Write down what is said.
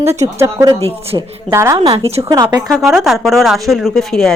চুপচাপ করে দেখছে। দাঁড়াও না, কিছুক্ষণ অপেক্ষা করো, তারপরে ওর আসল রূপে ফিরে আসবে।